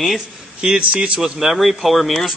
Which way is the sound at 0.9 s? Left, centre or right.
Right.